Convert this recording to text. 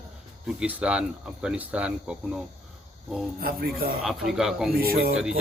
তুর্কিস্তান, আফগানিস্তান, কখনো Africa, Congo ইত্যাদি।